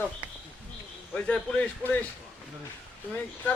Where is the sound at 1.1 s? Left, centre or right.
Left.